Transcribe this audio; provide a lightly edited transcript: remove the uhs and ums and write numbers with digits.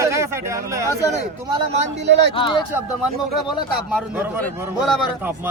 असं नाही, तुम्हाला मान दिलेला आहे. तुम्ही एक शब्द मन मोकळा बोला, ताप मारून देतो. बोला बरं.